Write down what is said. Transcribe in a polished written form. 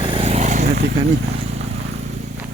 या ठिकाणी.